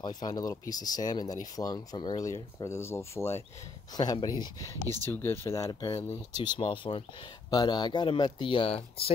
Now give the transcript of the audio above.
Oh, he found a little piece of salmon that he flung from earlier for this little fillet. But he's too good for that, apparently. Too small for him. But I got him at the same.